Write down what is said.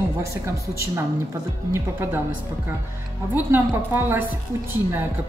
Ну, во всяком случае, нам не попадалось пока. А вот нам попалась утиная.